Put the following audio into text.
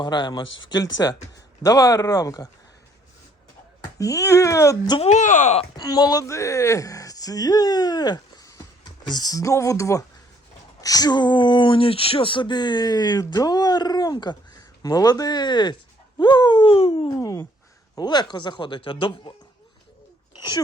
Граємось в кільце. Давай, Ромка. Є, два! Молодець! Є! Знову два. Чу, нічого собі! Давай, Ромка! Молодець! У! Легко заходить, а давай. Чу.